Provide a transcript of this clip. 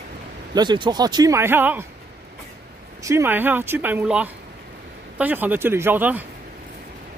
Lawv tseem tshuav qhov tsib mais thiab, tsib mais thiab, tsib mais mus los, tab sis qhov ntawd cia li zaus tau.